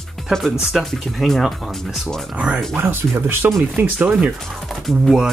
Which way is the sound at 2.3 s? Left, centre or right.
Right.